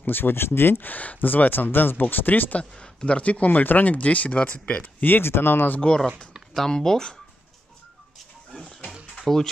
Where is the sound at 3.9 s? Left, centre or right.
Left.